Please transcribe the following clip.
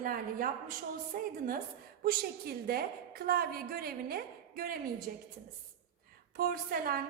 Yapmış olsaydınız bu şekilde klavye görevini göremeyecektiniz. Porselen.